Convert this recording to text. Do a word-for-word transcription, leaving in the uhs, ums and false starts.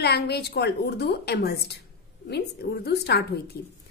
Language called Urdu emerged, means Urdu start हुई थी।